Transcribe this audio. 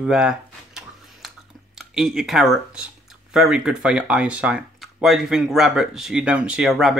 Eat your carrots. Very good for your eyesight. Why do you think rabbits, you don't see a rabbit